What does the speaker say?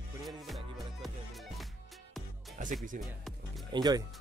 Kuningan gimana? Gimana cuaca Kuningan? Asik di sini. Oke, enjoy.